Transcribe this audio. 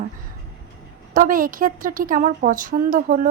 তবে এক্ষেত্রে ঠিক আমার পছন্দ হলো।